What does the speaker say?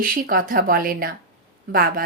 বেশি কথা বলে না। বাবা।